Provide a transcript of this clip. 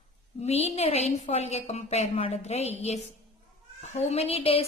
ಮೀನ್ ರೈನ್ಫಾಲ್ಗೆ compare ಮಾಡಿದ್ರೆ how many days.